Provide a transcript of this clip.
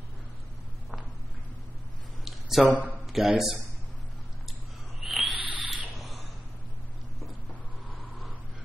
So, guys,